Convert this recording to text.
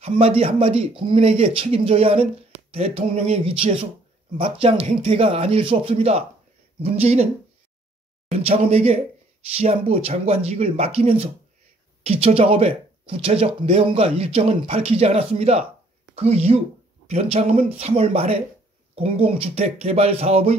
한마디 한마디 국민에게 책임져야 하는 대통령의 위치에서 막장 행태가 아닐 수 없습니다. 문재인은 변창흠에게 시한부 장관직을 맡기면서 기초작업의 구체적 내용과 일정은 밝히지 않았습니다. 그 이후 변창흠은 3월 말에 공공주택개발 사업의